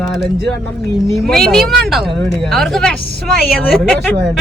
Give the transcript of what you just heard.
നാലഞ്ച് എണ്ണം minimum. Minimum ഉണ്ടാവും. അവർക്ക് വിഷമായി അത്. അവർക്ക് വിഷമായി.